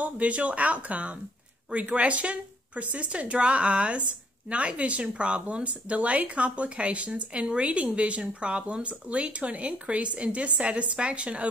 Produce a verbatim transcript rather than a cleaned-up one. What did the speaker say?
Visual outcome. Regression, persistent dry eyes, night vision problems, delayed complications, and reading vision problems lead to an increase in dissatisfaction.